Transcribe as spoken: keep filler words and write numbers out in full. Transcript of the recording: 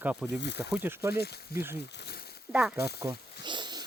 Подивлюся, хочеш в туалет? Біжи. Да. Татко.